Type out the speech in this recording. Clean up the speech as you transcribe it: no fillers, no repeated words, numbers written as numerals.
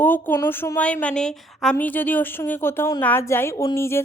ও কোনো সময় মানে আমি যদি ওর সঙ্গে কোথাও না যাই, ও নিজে।